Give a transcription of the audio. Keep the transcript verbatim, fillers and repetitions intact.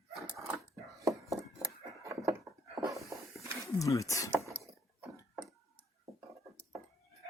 Evet.